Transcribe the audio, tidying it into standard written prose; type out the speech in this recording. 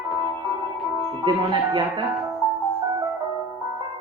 Йдемо на п'ята.